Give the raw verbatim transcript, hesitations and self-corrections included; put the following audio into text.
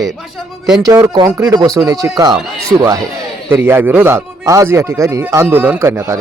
त्यांच्यावर कॉन्क्रीट बसवण्याचे काम सुरू आहे. तर या विरोधात आज या ठिकाणी आंदोलन करण्यात आले.